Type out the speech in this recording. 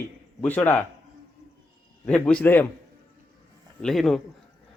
బుషోడా, రే బుషిదయం లేను.